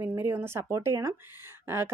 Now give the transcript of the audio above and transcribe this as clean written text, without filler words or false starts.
വിൻമരി ഒന്ന് സപ്പോർട്ട് ചെയ്യണം.